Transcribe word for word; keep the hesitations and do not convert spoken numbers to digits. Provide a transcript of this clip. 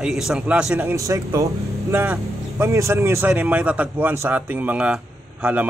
Ay isang klase ng insekto na paminsan-minsan ay may tatagpuan sa ating mga halaman.